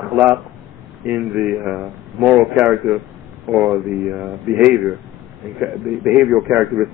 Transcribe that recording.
Akhlaq, in the moral character or the behavior and behavioral characteristics.